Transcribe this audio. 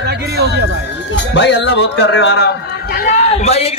भाई अल्लाह बहुत कर रहे हो आराम भाई। एक।